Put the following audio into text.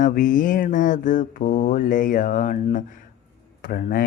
വീണത് പോലെയാണ്. പ്രണയ.